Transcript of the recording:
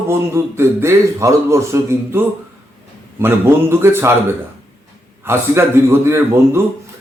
বন্ধুত্বের দেশ ভারতবর্ষ কিন্তু মানে বন্ধুকে ছাড়বে না। হাসিনা দীর্ঘদিনের বন্ধু।